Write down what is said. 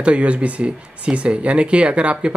तो USB-C से, यानी कि अगर आपके